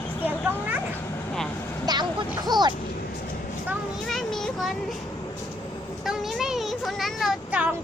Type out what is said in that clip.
เสียงตรงนั้นอะ ค่ะ ดังโคตรๆตรงนี้ไม่มีคน ตรงนี้ไม่มีคนนั้นเราจอง